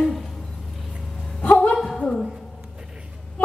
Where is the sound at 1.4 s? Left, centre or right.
Left.